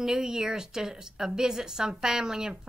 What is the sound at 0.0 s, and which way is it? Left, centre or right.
A woman's voice, centre.